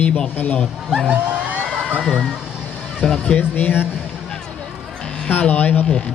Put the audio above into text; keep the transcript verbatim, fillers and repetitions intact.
บอกตลอดนะครับผมสำหรับเคสนี้ฮะ ห้าร้อยครับผม